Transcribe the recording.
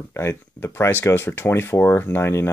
The price goes for $24.99.